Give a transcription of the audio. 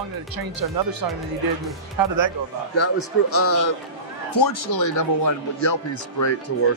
That it changed to another song that he did. And how did that go about? That was cool. Fortunately, number one, Yelpy's great to work